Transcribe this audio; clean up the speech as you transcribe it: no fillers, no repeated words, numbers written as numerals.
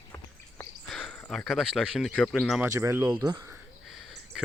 Arkadaşlar, şimdi köprünün amacı belli oldu.